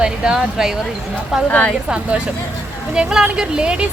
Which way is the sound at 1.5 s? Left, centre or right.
Centre.